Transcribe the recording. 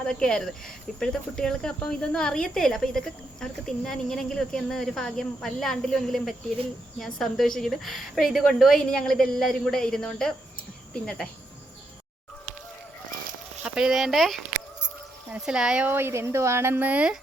അതൊക്കെയായിരുന്നു. ഇപ്പോഴത്തെ കുട്ടികൾക്ക് അപ്പം ഇതൊന്നും അറിയത്തേയില്ല. അപ്പോൾ ഇതൊക്കെ അവർക്ക് തിന്നാൻ ഇങ്ങനെങ്കിലുമൊക്കെ ഒന്ന് ഒരു ഭാഗ്യം വല്ല ആണ്ടിലുമെങ്കിലും പറ്റിയതിൽ ഞാൻ സന്തോഷിക്കുന്നു. അപ്പോൾ ഇത് കൊണ്ടുപോയി ഇനി ഞങ്ങളിതെല്ലാവരും കൂടെ ഇരുന്നുകൊണ്ട് തിന്നട്ടെ. അപ്പോഴിതേണ്ടേ മനസ്സിലായോ ഇതെന്തുവാണെന്ന്?